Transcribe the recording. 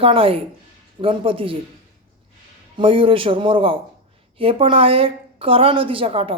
ठिकाण आहे गणपतीचे, मयुरेश्वर मोरगाव, हे पण आहे करा नदीच्या काठावर.